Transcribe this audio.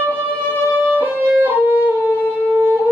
(no speech)